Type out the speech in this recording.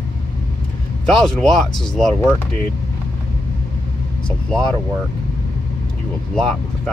1,000 watts is a lot of work, dude. It's a lot of work. You do a lot with 1,000.